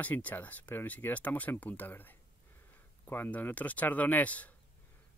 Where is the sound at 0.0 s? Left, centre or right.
Left.